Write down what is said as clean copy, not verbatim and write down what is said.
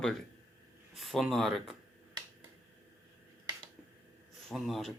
Фонарик. Фонарик.